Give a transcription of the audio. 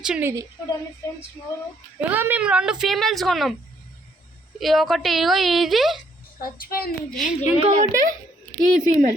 ఇది. చూడండి ఫ్రెండ్స్, నోరు. ఇగో మేము రెండు ఫీమేల్స్ కొన్నాం. ఒకటి ఇగో ఇది. చచ్చిపోయింది. ఇంకొకటి ఈ ఫీమేల్.